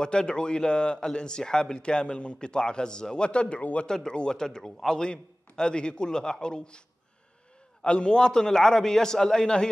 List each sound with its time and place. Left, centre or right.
0.0 s speech: centre
7.8 s speech: centre